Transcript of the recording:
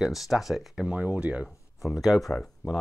Getting static in my audio from the GoPro when